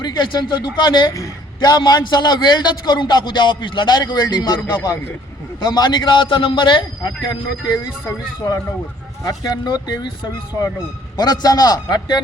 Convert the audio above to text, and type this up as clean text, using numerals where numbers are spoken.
फॅब्रिकेशनचं दुकान आहे, त्या माणसाला वेल्डच करून टाकू. त्या ऑफिसला डायरेक्ट वेल्डिंग मारून टाकू आम्ही. तर माणिकरावाचा नंबर आहे 9823261690, 9823261690. परत सांगा. 98.